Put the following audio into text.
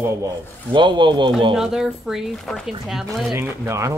Whoa, whoa, whoa, whoa, whoa, whoa. Another free freaking tablet? No, I don't.